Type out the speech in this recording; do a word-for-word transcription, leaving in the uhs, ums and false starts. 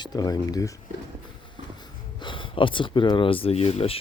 Daimdir. Açıq bir ərazidə yerləşir.